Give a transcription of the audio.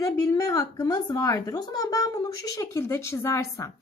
Bilme hakkımız vardır. O zaman ben bunu şu şekilde çizersem.